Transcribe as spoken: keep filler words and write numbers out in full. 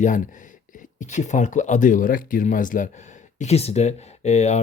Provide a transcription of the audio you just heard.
Yani iki farklı aday olarak girmezler. İkisi de e,